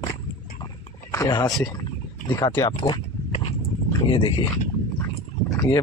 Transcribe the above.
यहाँ से दिखाते आपको, ये देखिए ये।